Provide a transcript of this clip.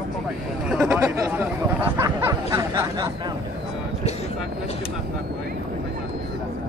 Let's give that that way.